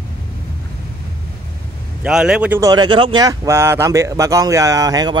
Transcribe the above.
Rồi clip của chúng tôi đây kết thúc nhé, và tạm biệt bà con và hẹn gặp.